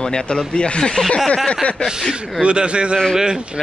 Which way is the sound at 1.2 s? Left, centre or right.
Centre.